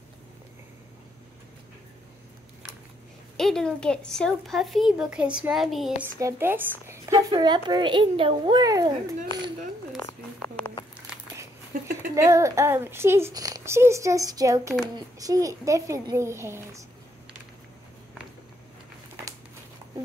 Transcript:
It'll get so puffy because Mommy is the best puffer-upper in the world. I've never done this before. No, she's just joking. She definitely has.